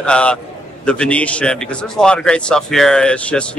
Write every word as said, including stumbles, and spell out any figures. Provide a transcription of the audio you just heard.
Uh, the Venetian, because there's a lot of great stuff here. It's just,